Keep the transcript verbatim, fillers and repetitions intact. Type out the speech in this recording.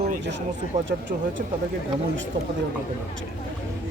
যে সমস্ত উপাচার্য হয়েছে তাদেরকে গণ ইস্তফা দেওয়ার কথা বলছে।